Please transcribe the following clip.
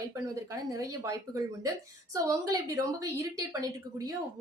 பண்ணுவதற்கான நிறைய வாய்ப்புகள் உண்டு. ஸோ உங்களை இப்படி ரொம்பவே இரிட்டேட் பண்ணிட்டு இருக்கக்கூடிய